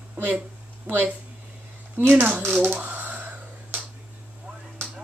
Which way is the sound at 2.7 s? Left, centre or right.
Right.